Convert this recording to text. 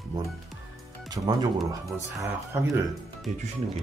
한번 전반적으로 한번 싹 확인을 해 주시는 게.